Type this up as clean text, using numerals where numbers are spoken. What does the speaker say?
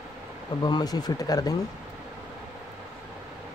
अब हम इसे फिट कर देंगे।